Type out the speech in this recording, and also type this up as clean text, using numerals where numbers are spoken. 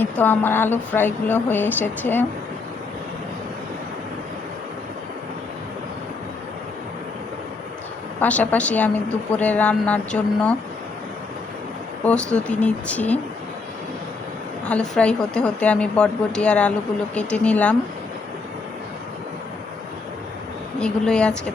তো আমার আলু ফ্রাইগুলো হয়ে এসেছে। পাশাপাশি আমি দুপুরে রান্নার জন্য প্রস্তুতি নিচ্ছি। আলু ফ্রাই হতে হতে আমি বটবটি আর আলুগুলো কেটে নিলাম। এগুলোই আজকে।